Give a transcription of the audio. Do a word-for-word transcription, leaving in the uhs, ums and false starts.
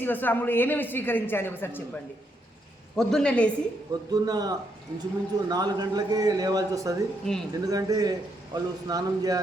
శివస్వాములు ఏమేమి స్వీకరించాలి ఒకసారి చెప్పండి. పొద్దున్నే లేచి పొద్దున్న ఇంచుమించు నాలుగు గంటలకే లేవాల్సి వస్తుంది. ఉమ్. ఎందుకంటే వాళ్ళు స్నానం చేయాలి.